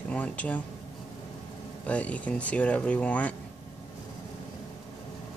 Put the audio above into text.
You want to, but you can see whatever you want.